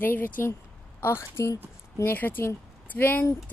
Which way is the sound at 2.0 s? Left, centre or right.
Left.